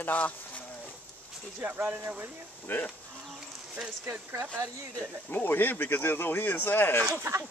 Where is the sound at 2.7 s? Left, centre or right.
Left.